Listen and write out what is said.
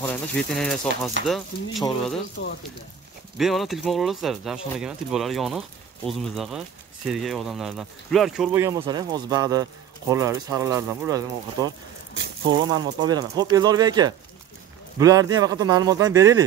Qaranglar, veterinariya sohasida, chorvada bemalol telefon qilaverasizlar. Jamshid aka telefonlari yoniq, o'zimizdagi sergak odamlardan. Bular ko'r bo'lgan bo'lsalar ham hozir bag'da qorlar, sariqlardan bulardan ham qator to'g'ri ma'lumotlar beraman. Xo'p, Eldorbek aka, bularni ham qator ma'lumotlarni beraylik.